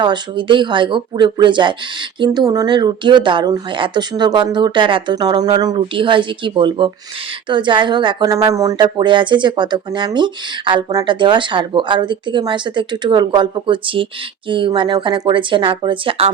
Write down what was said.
অসুবিধেই হয় গো, পুড়ে পুড়ে যায়। কিন্তু উনুনের রুটিও দারুণ হয়, এত সুন্দর গন্ধ ওঠে আর এত নরম নরম রুটি হয় যে কি বলবো। তো যাই হোক, এখন আমার মনটা পড়ে আছে যে কতক্ষণে আমি আলপনাটা দেওয়া সারবো। আর ওদিক থেকে মায়ের সাথে একটু একটু গল্প করছি, কি মানে ওখানে করেছে না করেছে।